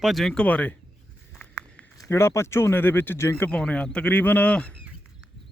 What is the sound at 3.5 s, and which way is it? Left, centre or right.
A man's voice, left.